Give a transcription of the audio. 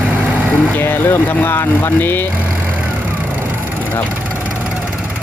คุณแกเริ่มทำงานวันนี้ ครับ